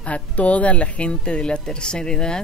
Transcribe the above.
A toda la gente de la tercera edad.